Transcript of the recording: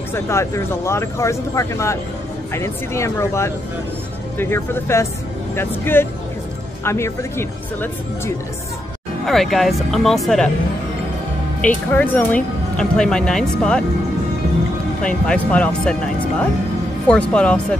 Because I thought there was a lot of cars in the parking lot. I didn't see the AmRobot. They're here for the fest. That's good, because I'm here for the keynote. So let's do this. All right, guys, I'm all set up. 8 cards only. I'm playing my 9 spot, playing 5 spot offset 9 spot, 4 spot offset.